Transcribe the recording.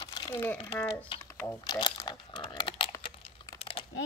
And it has all this stuff on it.